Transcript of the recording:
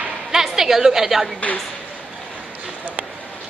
Let's take a look at their reviews.